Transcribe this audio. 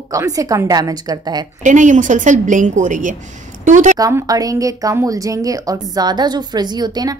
कम से कम डैमेज करता है ना, ये मुसलसल ब्लिंक हो रही है। कम अड़ेंगे, कम उलझेंगे और ज्यादा जो फ्रिजी होते हैं ना।